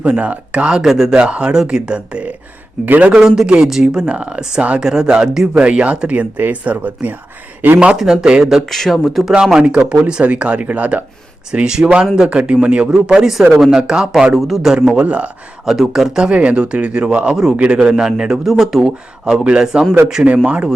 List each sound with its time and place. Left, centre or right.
0.0 s speech: right; by 1.1 s centre
1.1 s speech: centre
2.8 s speech: right
3.1 s speech: centre
4.0 s speech: centre
5.5 s speech: right
7.9 s speech: centre
8.7 s speech: centre
9.3 s speech: centre
11.5 s speech: centre
14.4 s speech: centre
14.9 s speech: right
15.6 s speech: centre
20.2 s speech: right